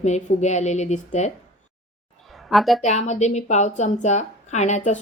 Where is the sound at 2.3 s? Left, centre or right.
Centre.